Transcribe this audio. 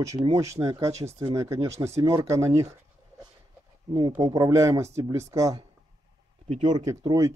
Очень мощные, качественные. Конечно, семерка на них, ну, по управляемости близка к пятерке, к тройке.